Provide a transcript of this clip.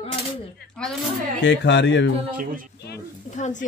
Cake खा रही है अभी वो। खांसी।